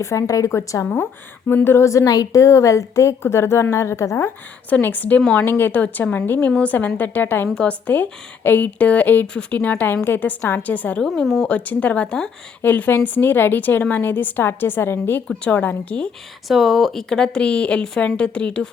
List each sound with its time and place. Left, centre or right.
0.0 s a woman's voice: left
1.5 s speech: left
1.8 s a woman's voice: left
4.7 s a woman's voice: left
5.2 s a woman's voice: centre
5.5 s a woman's voice: left
7.4 s a woman's voice: centre
11.0 s speech: centre
11.4 s a woman's voice: left
15.4 s a woman's voice: left
16.5 s a woman's voice: centre